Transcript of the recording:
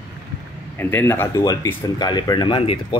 And then naka dual piston caliper naman dito po.